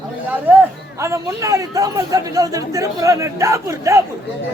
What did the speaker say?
யாரு? அந்த முன்னாடி தாமல் தட்டு கவுத்துட்டு திருப்புறான டாபுர் டாபுர்.